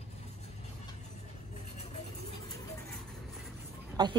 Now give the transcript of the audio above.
I think.